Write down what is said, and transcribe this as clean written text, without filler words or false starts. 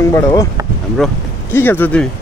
बाट हो हाम्रो। के खेल्छौ तिमी?